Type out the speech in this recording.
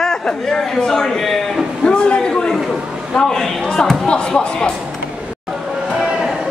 There you are. No, let it go, let it go. Now, stop, pause, pause, pause.